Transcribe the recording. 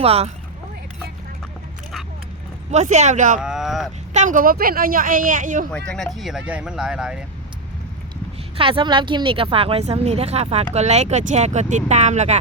บ่ บ่แซ่บดอก ตำก็บ่เป็น เอาเหยาะแอะแยะอยู่ ห่วย จักนาทีละ ใหญ่มันหลายๆ เนี่ย ค่ะ สำหรับคลิปนี้ก็ฝากไว้ส่ำนี้เด้อค่ะ ฝากกดไลค์ กดแชร์ กดติดตาม แล้วก็